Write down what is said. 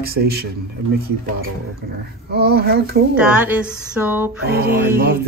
Relaxation, a Mickey bottle opener. Oh, how cool. That is so pretty. Oh, I love